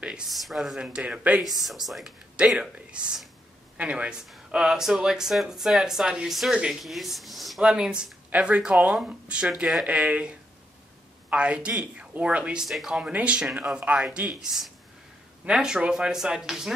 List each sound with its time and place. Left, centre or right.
0.3 s speech: centre
0.7 s speech: centre
1.4 s speech: centre